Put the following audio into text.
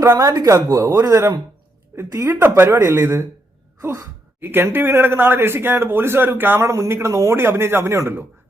Dramatic ആക്കുക, ഒരു തരം തീട്ട പരിപാടിയല്ലേ ഇത്. ഈ കിണറ്റി വീണ് കിടക്കുന്ന ആളെ രക്ഷിക്കാനായിട്ട് പോലീസുകാർ ക്യാമറയുടെ മുന്നിൽ കിടന്ന് ഓടി അഭിനയിച്ച അഭിനയം ഉണ്ടല്ലോ.